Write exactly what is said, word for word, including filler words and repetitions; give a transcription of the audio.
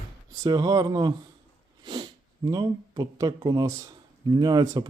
Все гарно. Ну, от так у нас міняється.